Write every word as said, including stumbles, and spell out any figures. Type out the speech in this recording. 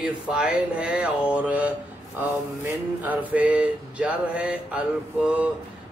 File है और मिन हर्फ़ जर है, अल्फ।